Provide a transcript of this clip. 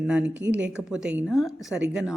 తినడానికి, లేకపోతే అయినా సరిగ్గా.